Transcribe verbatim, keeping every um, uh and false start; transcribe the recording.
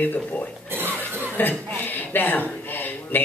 A good boy. Now,